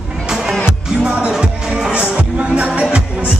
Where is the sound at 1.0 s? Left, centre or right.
Right.